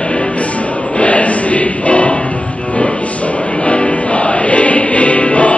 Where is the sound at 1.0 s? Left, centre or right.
Left.